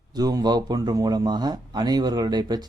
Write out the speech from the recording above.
Zoom வகுப்பொன்று மூலமாக அனைவர்களுடைய பிரச்சனை.